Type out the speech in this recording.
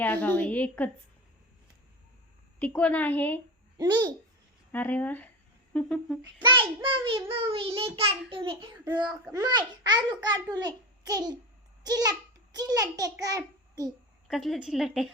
आगाव आहे, एकच. ती कोण आहे? मी. अरे वा. Bye mummy, mummy लय कार्टून आहे. माय आणू कार्टून आहे. चिला चिलाटे करती. कसले चिल्लटे?